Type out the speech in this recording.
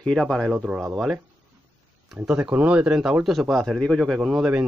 Gira para el otro lado, ¿vale? Entonces con uno de 30 voltios se puede hacer. Digo yo que con uno de